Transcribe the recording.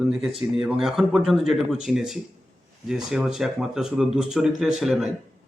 চিনি এবং এখন পর্যন্ত যেটুকু চিনেছি যে সে হচ্ছে একমাত্র শুধু দুশ্চরিত্রের ছেলে নয়।